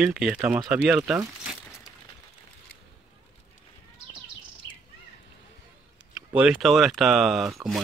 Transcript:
Que ya está más abierta. Por esta hora está como